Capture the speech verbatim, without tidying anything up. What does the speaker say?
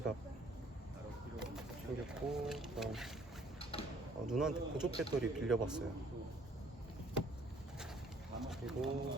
지갑 챙겼고, 그다음 어, 누나한테 보조 배터리 빌려봤어요. 그리고.